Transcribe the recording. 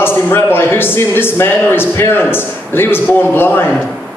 Asked him, "Rabbi, who sinned, this man or his parents, that he was born blind?"